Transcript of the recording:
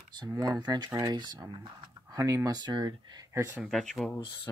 Some warm french fries, honey mustard, here's some vegetables.